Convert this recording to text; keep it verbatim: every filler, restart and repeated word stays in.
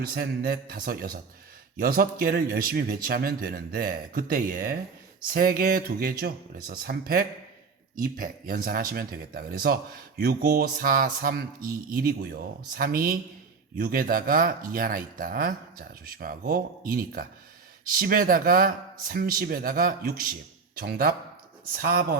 셋, 넷, 다섯, 여섯. 여섯 개를 열심히 배치하면 되는데 그때에 세 개, 두 개죠. 그래서 삼 팩, 이 팩 연산하시면 되겠다. 그래서 육, 오, 사, 삼, 이, 일이고요. 삼이 육에다가 이 하나 있다. 자, 조심하고 이니까 십에다가 삼십에다가 육십. 정답 사 번.